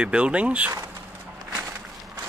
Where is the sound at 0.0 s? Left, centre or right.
Centre.